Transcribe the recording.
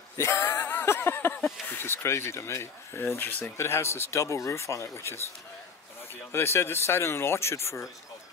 Which is crazy to me. Interesting. But it has this double roof on it, which is, as I said, this sat in an orchard for